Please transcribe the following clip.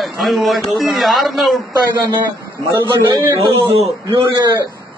ಈ ವ್ಯಕ್ತಿ ಯಾರನ್ನ ಹುಡ್ತಾ ಇದ್ದಾನೆ ಸ್ವಲ್ಪ ದಯವಿಟ್ಟು ಇವ್ರಿಗೆ.